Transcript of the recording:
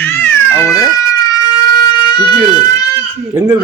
அவங்களுடைய சிஷியர்கள் எங்க?